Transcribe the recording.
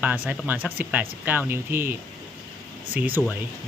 ปลาไซส์ประมาณสัก 18-19 นิ้วที่ สีสวย